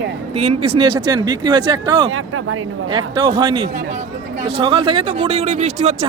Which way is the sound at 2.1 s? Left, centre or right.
Right.